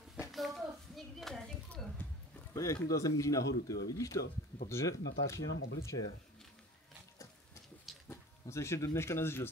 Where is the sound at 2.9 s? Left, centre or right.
Left.